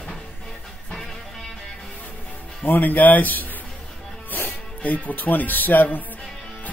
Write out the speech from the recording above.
Morning, guys. April 27th,